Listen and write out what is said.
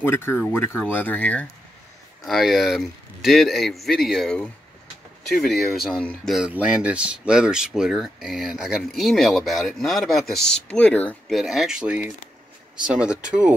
Whitaker Leather here. I did a video, two videos on the Landus leather splitter, and I got an email about it, not about the splitter, but actually some of the